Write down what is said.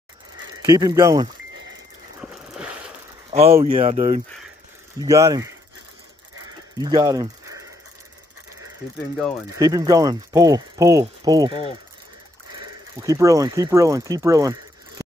Keep him going. Oh, yeah, dude. You got him. You got him. Keep him going. Keep him going. Pull, pull, pull. Pull. Well, keep reeling, keep reeling, keep reeling.